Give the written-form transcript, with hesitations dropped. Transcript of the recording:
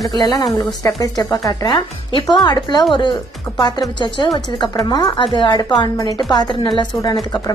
எல்லாம் நான் உங்களுக்கு ஸ்டெப் பை ஸ்டெப்பாக காட்டுறேன். இப்போ அடுப்பில் ஒரு பாத்திரம் வச்சாச்சு. வச்சதுக்கப்புறமா அது அடுப்பை ஆன் பண்ணிட்டு பாத்திரம் நல்லா சூடானதுக்கு அப்புறமா.